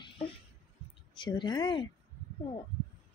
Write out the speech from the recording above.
सो रहा है?